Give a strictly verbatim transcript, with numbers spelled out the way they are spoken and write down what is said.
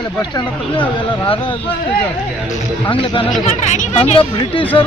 Bus stand ಹತ್ರನೇ ಅವೆಲ್ಲ ರಾರಾಜಿಸ್ತಿದ್ದಾವೆ ಆಂಗ್ಲ ಬ್ಯಾನರ್ಗಳು. ಅಂದ್ರೆ ಬ್ರಿಟಿಷರು.